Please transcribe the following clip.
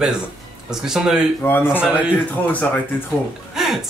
Baise. Parce que si on avait eu. Oh non, ça aurait été trop, ça aurait été trop.